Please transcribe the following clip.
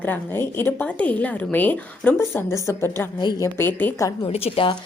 இதை பார்த்து எல்லாருமே ரொம்ப சந்தோஷப்படுறாங்க. என் பேத்தி கண் முழிச்சிட்டா.